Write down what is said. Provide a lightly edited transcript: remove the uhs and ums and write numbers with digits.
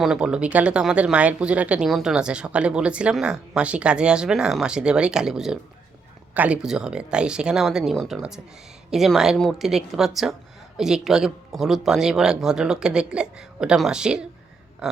মনে পড়লো, বিকালে তো আমাদের মায়ের পুজোর একটা নিমন্ত্রণ আছে। সকালে বলেছিলাম না মাসি কাজে আসবে না, মাসিদের বাড়ি কালী পুজো হবে, তাই সেখানে আমাদের নিমন্ত্রণ আছে। এই যে মায়ের মূর্তি দেখতে পাচ্ছ, ওই যে একটু আগে হলুদ পাঞ্জাবি পরা এক ভদ্রলোককে দেখলে, ওটা মাসির।